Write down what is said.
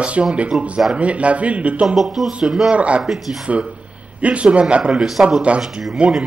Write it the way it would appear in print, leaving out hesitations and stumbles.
Des groupes armés, la ville de Tombouctou se meurt à petit feu. Une semaine après le sabotage du monument.